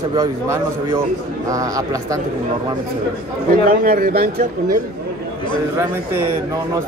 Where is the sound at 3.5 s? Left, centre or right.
Right.